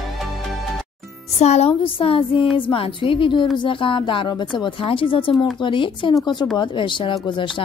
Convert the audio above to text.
سلام دوست عزیز، من توی ویدیو روز قبل در رابطه با تجهیزات مرغداری یک سری نکات رو باهات به اشتراک گذاشتم.